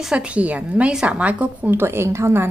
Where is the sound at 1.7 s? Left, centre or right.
Right.